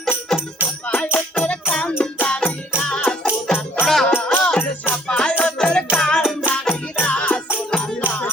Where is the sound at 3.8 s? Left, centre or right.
Centre.